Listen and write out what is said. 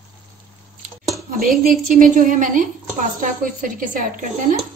अब एक देगची में जो है मैंने पास्ता को इस तरीके से ऐड कर देना।